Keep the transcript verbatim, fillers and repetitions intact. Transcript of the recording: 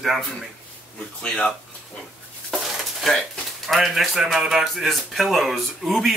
Down for me. We clean up. Okay. All right, next item out of the box is pillows. Ubi.